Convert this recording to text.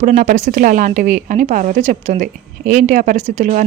ఇప్పుడు నా పరిస్థితులు అలాంటివి అని పార్వతి చెప్తుంది. ఏంటి ఆ పరిస్థితులు అని.